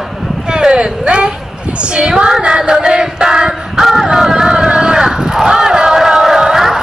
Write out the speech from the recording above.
셋, 넷. 시원한 오늘 밤 얼얼얼어라 얼얼얼어라.